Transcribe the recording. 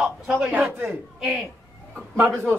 Sa w gen la? Rete. M ap bezwen.